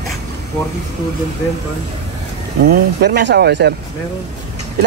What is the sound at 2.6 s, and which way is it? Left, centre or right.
Speech, right.